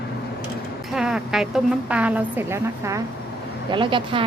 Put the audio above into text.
ค่ะ ไก่ต้มน้ำปลาเราเสร็จแล้วนะคะ เดี๋ยวเราจะทาน